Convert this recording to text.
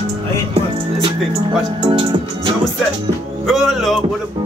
I ain't man. That's the thing. Watch it. So what's that? Roll up with a.